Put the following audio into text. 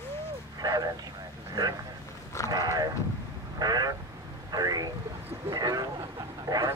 7, 6, 5, 4, 3, 2, 1.